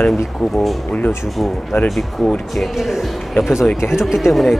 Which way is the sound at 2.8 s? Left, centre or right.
Centre.